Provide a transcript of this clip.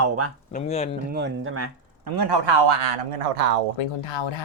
าๆปะ น้ำเงิน น้ำเงินใช่ไหมน้ำเงินเทาๆอ่ะน้ำเงินเทา เป็นคนเทาเท